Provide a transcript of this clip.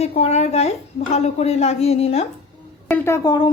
কড়ার গায়ে ভালো করে লাগিয়ে নিলাম। তেলটা গরম।